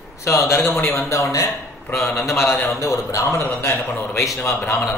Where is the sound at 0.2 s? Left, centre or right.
Left.